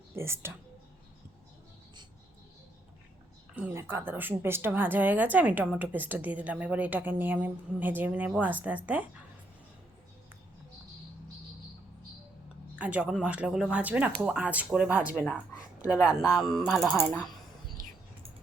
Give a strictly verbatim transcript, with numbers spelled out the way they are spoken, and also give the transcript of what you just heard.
পেস্টটা। আদা রসুন পেস্টটা ভাজা হয়ে গেছে, আমি টমেটো পেস্টটা দিয়ে দিলাম। এবার এটাকে নিয়ে আমি ভেজে নেব আস্তে আস্তে। আর যখন মশলাগুলো ভাজবে না, খুব আঁচ করে ভাজবে না, তাহলে রান্না ভালো হয় না।